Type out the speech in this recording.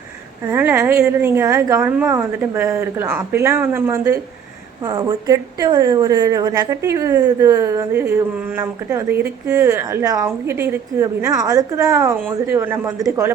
அதனால் இதில் நீங்கள் கவனமாக வந்துட்டு இருக்கலாம். அப்படிலாம் நம்ம வந்து ஒரு கெட்ட ஒரு ஒரு நெகட்டிவ் இது வந்து நம்மக்கிட்ட வந்து இருக்குது, இல்லை அவங்கக்கிட்ட இருக்குது அப்படின்னா அதுக்கு தான் அவங்க வந்துட்டு நம்ம வந்துட்டு கவலை.